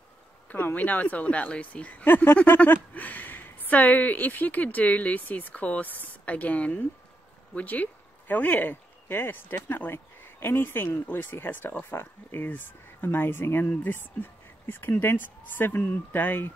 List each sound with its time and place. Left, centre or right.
0.5 s speech: left
2.0 s speech: left